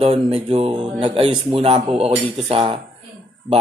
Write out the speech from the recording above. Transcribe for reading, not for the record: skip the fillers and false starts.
Doon, medyo nag-ayos muna po ako dito sa